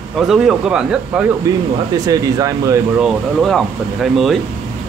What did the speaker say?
Có dấu hiệu cơ bản nhất báo hiệu pin của HTC Desire 10 Pro đã lỗi hỏng, cần phải thay mới.